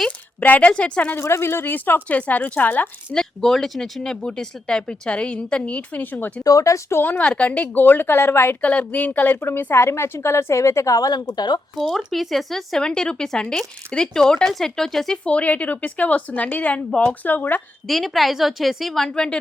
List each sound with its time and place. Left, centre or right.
0.3 s speech: centre
1.1 s speech: left
3.1 s speech: centre; by 6.4 s left
6.4 s a woman's voice: left
7.0 s speech: left
8.6 s a woman's voice: centre; by 11.6 s left
11.8 s speech: centre; by 17.6 s left
17.8 s a woman's voice: centre